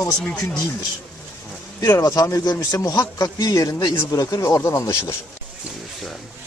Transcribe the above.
Olması mümkün değildir. Bir araba tamir görmüşse muhakkak bir yerinde iz bırakır ve oradan anlaşılır.